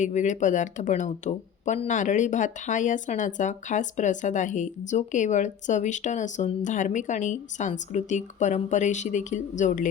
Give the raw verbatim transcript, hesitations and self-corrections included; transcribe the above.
वेगवेगळे पदार्थ बनवतो, पण नारळी भात हा या सणाचा खास प्रसाद आहे, जो केवळ चविष्ट नसून धार्मिक आणि सांस्कृतिक परंपरेशी देखील जोडले.